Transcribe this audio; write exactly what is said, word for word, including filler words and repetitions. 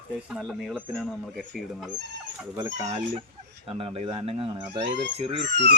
അത്യാവശ്യം നല്ല നീളത്തിനാണ് നമ്മൾ കെട്ടിയിടുന്നത്. അതുപോലെ കാലിൽ കണ്ട കണ്ട ഇത് അനങ്ങാണ്, അതായത് ചെറിയൊരു കുരു.